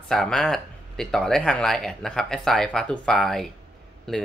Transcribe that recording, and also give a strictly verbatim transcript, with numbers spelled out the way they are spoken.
สามารถติดต่อได้ทาง ไลน์ แอดนะครับ แอท ไซน์ fast to fly หรือ